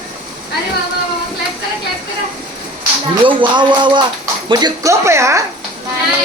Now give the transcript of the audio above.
अरे वा वा वा, क्लॅप करा, क्लॅप करा. अरे वा वा वा, म्हणजे कप आहे हा.